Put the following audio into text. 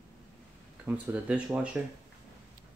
Comes with a dishwasher.